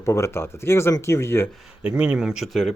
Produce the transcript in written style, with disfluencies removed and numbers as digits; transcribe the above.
Повертати. Таких замків є як мінімум 4.